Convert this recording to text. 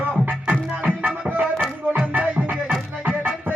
பின்னாளில் நமக்கு ஒரு பெண் குழந்தை இங்கு இல்லை.